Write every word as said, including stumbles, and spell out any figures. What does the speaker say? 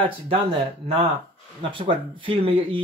Dane na na przykład filmy i